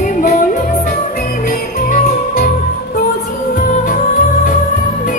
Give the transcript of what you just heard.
无恋心迷迷糊糊，多情。